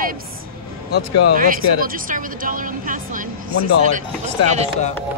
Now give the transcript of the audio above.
Let's go. Let's get it. We'll just start with $1 on the pass line. $1. Establish that.